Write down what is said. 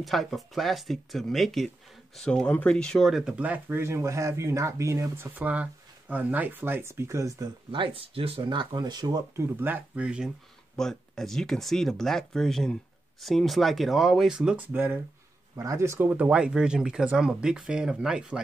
Type of plastic to make it. So I'm pretty sure that the black version will have you not being able to fly night flights because the lights just are not going to show up through the black version. But as you can see, the black version seems like it always looks better. But I just go with the white version because I'm a big fan of night flights.